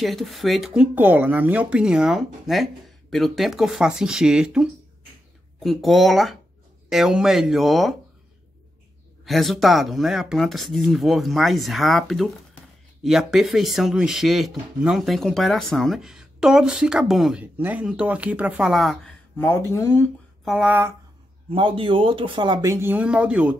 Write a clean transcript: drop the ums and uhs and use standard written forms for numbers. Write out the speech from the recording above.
Enxerto feito com cola, na minha opinião, né? Pelo tempo que eu faço enxerto com cola, é o melhor resultado, né? A planta se desenvolve mais rápido e a perfeição do enxerto não tem comparação, né? Todos ficam bons, gente, né? Não tô aqui para falar mal de um, falar mal de outro, falar bem de um e mal de outro.